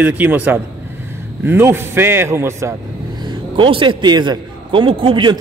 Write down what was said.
Aqui, moçada. No ferro, moçada. Com certeza, como o cubo de